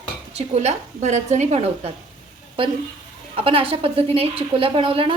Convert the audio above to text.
चिकोला बऱ्याच जणी बनवतात, पण आपण अशा पद्धतीने चिकोला बनवला ना.